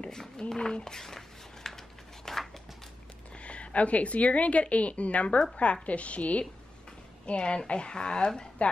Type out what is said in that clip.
180. Okay, so you're gonna get a number practice sheet, and I have that.